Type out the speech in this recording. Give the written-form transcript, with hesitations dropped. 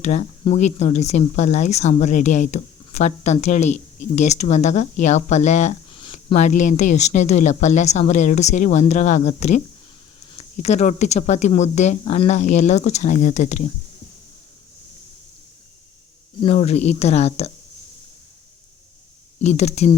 ಮುಗೀತು ನೋಡಿರಿ, ಸಿಂಪಲ್ಲಾಗಿ ಸಾಂಬಾರು ರೆಡಿ ಆಯಿತು. ಫಟ್ ಅಂಥೇಳಿ ಗೆಸ್ಟ್ ಬಂದಾಗ ಯಾವ ಪಲ್ಯ ಮಾಡಲಿ ಅಂತ ಯೋಚನೆದು ಇಲ್ಲ, ಪಲ್ಯ ಸಾಂಬಾರು ಎರಡು ಸೇರಿ ಒಂದ್ರಾಗ ಆಗತ್ತೆ ರೀ. ಈಗ ರೊಟ್ಟಿ, ಚಪಾತಿ, ಮುದ್ದೆ, ಅನ್ನ ಎಲ್ಲದಕ್ಕೂ ಚೆನ್ನಾಗಿರ್ತೈತೆ ರೀ. ನೋಡಿರಿ ಈ ಥರ ಆತು. ಇದ್ರ ತಿಂದ.